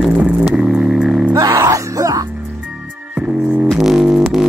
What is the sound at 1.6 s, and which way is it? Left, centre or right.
Music, right.